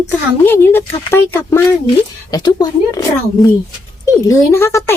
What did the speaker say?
สามแง่งนี้ก็กลับไปกลับมาอย่างนี้ แต่ทุกวันนี้เรามีนี่เลยนะคะกระแต